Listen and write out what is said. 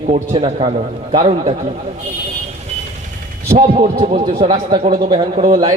করছে না কেন? কারণটা কি? সব করছে, বলছে সব রাস্তা করে দেবো, হ্যান করে দেবো, লাইট।